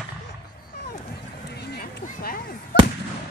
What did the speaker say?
That's a flag.